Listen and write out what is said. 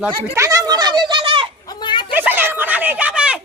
কেন মোড়ালি গেলে? কিসের মোড়ালি যাবে?